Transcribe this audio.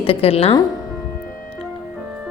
சேர்த்துக்கலாம்.